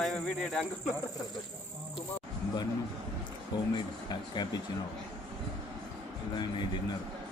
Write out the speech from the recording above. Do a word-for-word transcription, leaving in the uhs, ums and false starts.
வீடு அங்கே. பன்னு, homemade cappuccino. இதுதான் இன்னைக்கு டின்னர்.